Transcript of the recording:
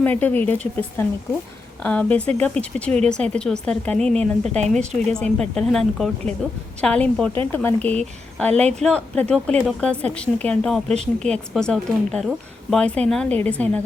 Informative video చూపిస్తాను మీకు. బేసిక్గా పిచ్చి పిచ్చి వీడియోస్ అయితే చూస్తారు, కానీ నేను అంత time waste videos ఏం పెట్టాలని అనుకోవట్లేదు. చాలా ఇంపార్టెంట్ మనకి లైఫ్లో ప్రతి ఒక్కరు ఏదో ఒక సెక్షన్కి అంటే ఆపరేషన్కి ఎక్స్పోజ్ అవుతూ ఉంటారు, బాయ్స్ అయినా లేడీస్ అయినా.